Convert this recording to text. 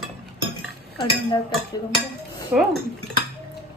I don't like capsicum. हो।